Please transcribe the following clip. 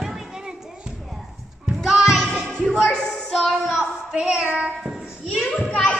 What are we gonna do here? Guys, you are so not fair. You guys.